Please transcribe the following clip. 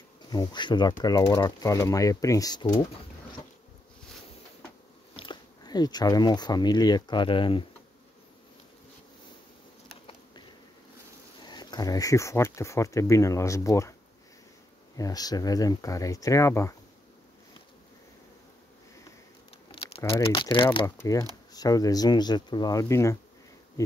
Nu știu dacă la ora actuală mai e prin stup. Aici avem o familie care a ieșit foarte, foarte bine la zbor. Ia să vedem care-i treaba. Care-i treaba cu ea? Se aude zumzetul la albină.